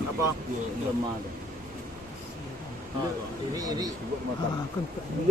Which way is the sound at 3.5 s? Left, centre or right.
Centre.